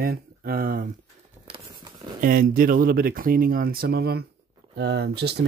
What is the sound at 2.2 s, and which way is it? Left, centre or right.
Speech, right.